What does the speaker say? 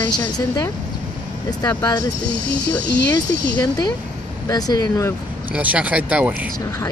Financial Center. Está padre este edificio y este gigante va a ser el nuevo. La Shanghai Tower. Shanghai.